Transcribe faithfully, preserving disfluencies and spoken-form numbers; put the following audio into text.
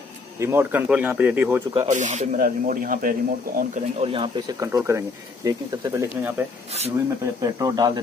Remote control यहाँ पे ready हो चुका है और यहाँ पे मेरा रिमोट यहाँ पे रिमोट को ऑन करेंगे और यहाँ पे इसे कंट्रोल करेंगे। लेकिन सबसे पहले इसमें यहाँ पे रुई में पहले पेट्रोल डाल देते।